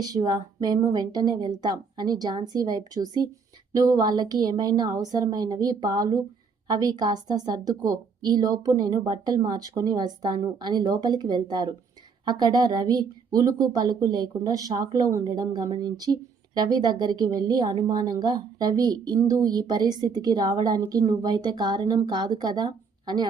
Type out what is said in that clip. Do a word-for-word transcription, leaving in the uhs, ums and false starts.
శివ, మేము వెంటనే వెళ్తాం అని ఝాన్సీ వైపు చూసి, నువ్వు వాళ్ళకి ఏమైనా అవసరమైనవి పాలు అవి కాస్త సర్దుకో, ఈలోపు నేను బట్టలు మార్చుకొని వస్తాను అని లోపలికి వెళ్తారు. అక్కడ రవి ఉలుకు పలుకు లేకుండా షాక్లో ఉండడం గమనించి రవి దగ్గరికి వెళ్ళి అనుమానంగా, రవి, ఇందు ఈ పరిస్థితికి రావడానికి నువ్వైతే కారణం కాదు కదా అని.